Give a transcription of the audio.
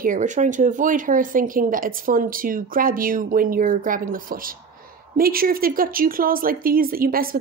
Here, we're trying to avoid her thinking that it's fun to grab you when you're grabbing the foot. Make sure if they've got dewclaws like these that you mess with